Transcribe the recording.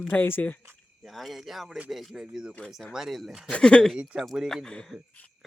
થાય છે. અહીંયા ક્યાં આપણે બે સિવાય બીજું કોઈ છે? મારી લે, ઈચ્છા પૂરી કરી દે.